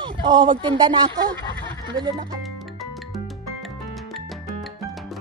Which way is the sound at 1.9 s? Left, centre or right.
Centre.